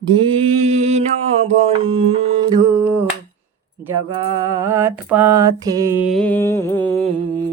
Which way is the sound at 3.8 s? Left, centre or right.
Centre.